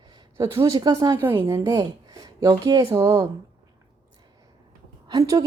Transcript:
그래서 두 직각삼각형이 있는데 여기에서 한쪽이